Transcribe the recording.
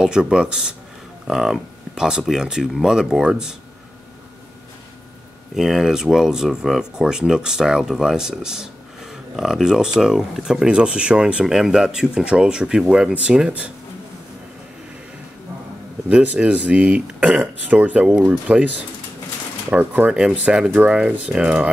Ultrabooks, possibly onto motherboards, and as well as, of course, NUC style devices. There's also, the company is also showing some M.2 controllers for people who haven't seen it. This is the storage that will replace our current mSATA drives.